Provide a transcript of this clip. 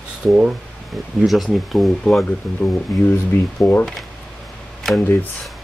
Store. You just need to plug it into USB port and it's